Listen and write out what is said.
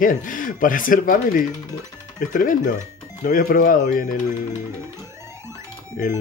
Para hacer Family es tremendo. No había probado bien el.